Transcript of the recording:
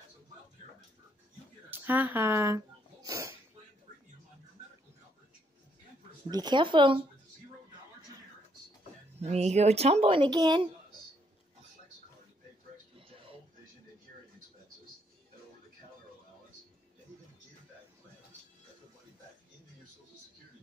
Ha ha. Be careful. We go tumbling again.